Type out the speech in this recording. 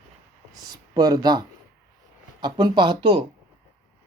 स्पर्धा. आपण पाहतो.